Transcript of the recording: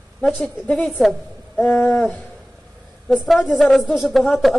Значить, дивіться, насправді зараз дуже багато.